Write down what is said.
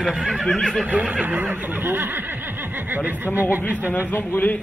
La souche de Missoko, c'est le Missoko. Cheval extrêmement robuste, un alezan brûlé.